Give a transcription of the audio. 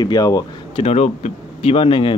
ပြားပေါ့။ ကျွန်တော်တို့ ပြည်ပနိုင်ငံ